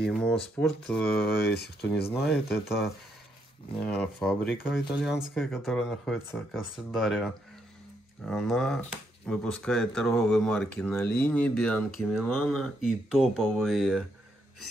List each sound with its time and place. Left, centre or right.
0.2 s speech: centre
1.2 s speech: left
2.1 s speech: centre